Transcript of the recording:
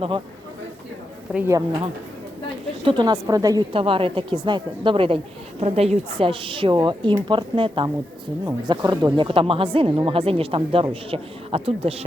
Приємного. Тут у нас продають товари такі, знаєте, добрий день, продаються, що імпортне, там от, ну, закордонні, як там магазини, ну в магазині ж там дорожче, а тут дешевше.